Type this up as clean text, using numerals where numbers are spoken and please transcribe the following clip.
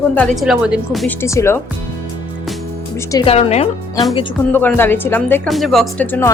দাঁড়িয়েছিলাম ওই দিন খুব বৃষ্টি ছিল, বৃষ্টির কারণে আমি কিছুক্ষণ দোকানে দাঁড়িয়েছিলাম। দেখলাম যে বক্সটার জন্য।